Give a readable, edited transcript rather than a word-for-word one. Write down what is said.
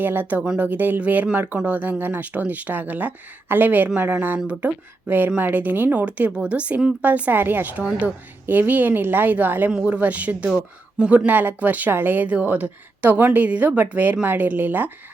ಎಲ್ಲ ತೊಗೊಂಡೋಗಿದೆ. ಇಲ್ಲಿ ವೇರ್ ಮಾಡ್ಕೊಂಡು ಹೋದಂಗೆ ಅಷ್ಟೊಂದು ಇಷ್ಟ ಆಗಲ್ಲ, ಅಲ್ಲೇ ವೇರ್ ಮಾಡೋಣ ಅಂದ್ಬಿಟ್ಟು ವೇರ್ ಮಾಡಿದ್ದೀನಿ. ನೋಡ್ತಿರ್ಬೋದು, ಸಿಂಪಲ್ ಸ್ಯಾರಿ, ಅಷ್ಟೊಂದು ಹೆವಿ ಏನಿಲ್ಲ. ಇದು ಅಲ್ಲೇ 3 ವರ್ಷದ್ದು, 3-4 ವರ್ಷ ಹಳೆಯದು ಅದು ತೊಗೊಂಡಿದ್ದು, ಬಟ್ ವೇರ್ ಮಾಡಿರಲಿಲ್ಲ.